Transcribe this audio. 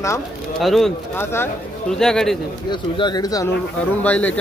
नाम? अरुण। कहाँ से आए? सुरजाखेड़ी से। ये सुरजाखेड़ी से अरुण भाई लेके।